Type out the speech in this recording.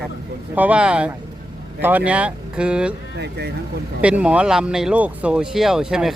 เพราะว่า ตอนเนี้ยคือ ได้ใจทั้งคนเก่า เป็นหมอลำในโลกโซเชียลใช่ไหม